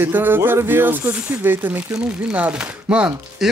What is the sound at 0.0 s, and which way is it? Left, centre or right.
Speech, right.